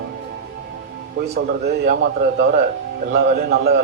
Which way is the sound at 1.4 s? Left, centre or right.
Right.